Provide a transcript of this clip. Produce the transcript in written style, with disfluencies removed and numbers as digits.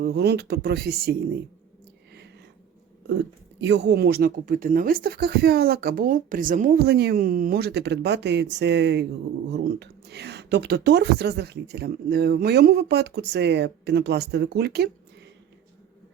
Ґрунт професійний. Його можна купити на виставках фіалок або при замовленні можете придбати цей ґрунт. Тобто торф з розрихлителем. В моєму випадку це пінопластові кульки.